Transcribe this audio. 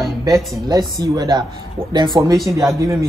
In betting, let's see whether the information they are giving me.